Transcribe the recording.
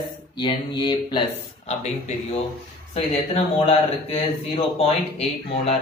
Na plus அப்படின்னு பிரியும். So இது எத்தனை மோலார் இருக்கு? 0.8 மோலார்.